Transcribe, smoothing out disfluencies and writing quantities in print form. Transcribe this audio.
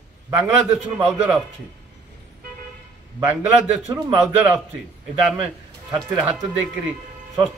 ବାଂଲାଦେଶରୁ Mauser ଆସୁଛି, ବାଂଲାଦେଶରୁ Mauser ଆସୁଛି। ଏଇଟା ଆମେ ଛାତିରେ ହାତ ଦେଇକରି।